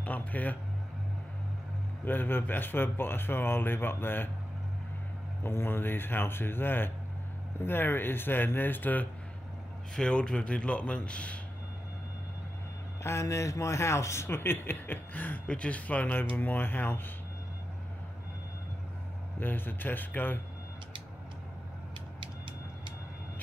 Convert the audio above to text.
Up here. That's where I live, up there. On one of these houses there. And there it is there. And there's the field with the allotments. And there's my house, which has flown over my house. There's the Tesco.